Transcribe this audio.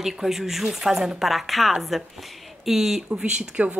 Ali com a Juju fazendo para casa. E o vestido que eu vou